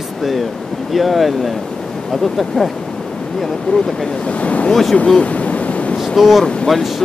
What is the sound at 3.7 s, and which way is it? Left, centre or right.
Speech, left.